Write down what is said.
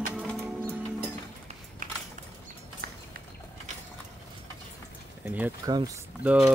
And here comes the